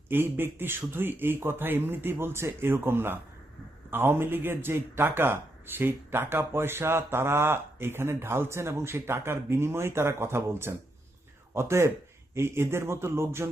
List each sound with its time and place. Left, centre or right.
0.1 s speech: right